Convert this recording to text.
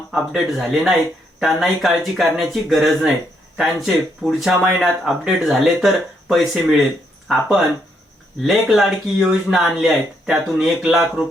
Update झाले नाहीत त्यांनाही काळजी करण्याची गरज नाही. त्यांचे पुढच्या महिन्यात अपडेट झाले तर पैसे मिळेल. आपण लेक लाडकी योजना आणली आहे, त्यातून 1 लाख रुपये.